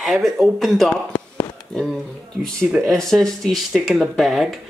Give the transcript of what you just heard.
Have it opened up, and you see the SSD stick in the bag.